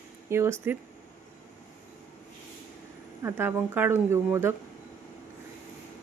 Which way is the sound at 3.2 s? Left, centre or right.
Centre.